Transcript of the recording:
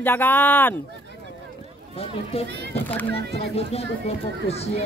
Jagaan. Dan untuk pertandingan selanjutnya di kelompok usia.